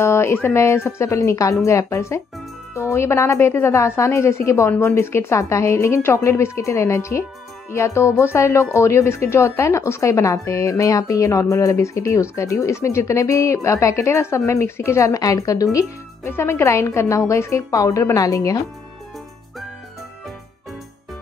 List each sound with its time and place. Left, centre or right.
0.0 s speech: left
0.6 s a woman's voice: left
16.3 s a woman's voice: left
17.6 s speech: left